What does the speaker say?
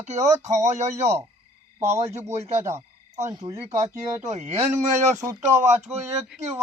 કે ઓ ખાવા લઈ લો, પાવલજી બોલતા હતા. અને ઝૂલી કાકીએ તો હેન મેલો છૂટો વાંચકો એક.